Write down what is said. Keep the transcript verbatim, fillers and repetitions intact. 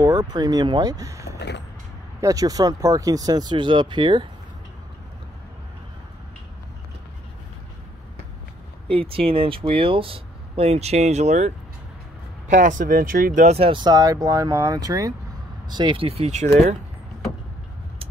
Premium white. Got your front parking sensors up here. eighteen inch wheels, lane change alert, passive entry, does have side blind monitoring, safety feature there.